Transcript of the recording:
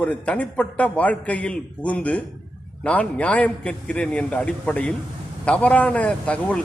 ஒரு தனிப்பட்ட வாழ்க்கையில் புகுந்து நான் நியாயம் கேட்கிறேன் என்ற அடிப்படையில் தவறான தகவல்.